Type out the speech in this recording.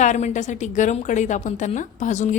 4 मिनिटासाठी गरम कढईत आपण त्यांना भाजून.